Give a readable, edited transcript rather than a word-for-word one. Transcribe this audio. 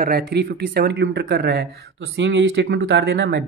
कर रहा है, 357 किलोमीटर कर रहा है। तो सेम यही स्टेटमेंट उतार देना, मैं।